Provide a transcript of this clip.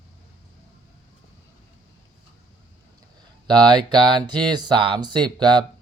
รายการที่30ครับ